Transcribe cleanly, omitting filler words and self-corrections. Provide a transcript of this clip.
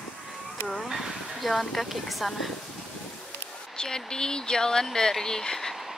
Tuh, jalan kaki ke sana. Jadi jalan dari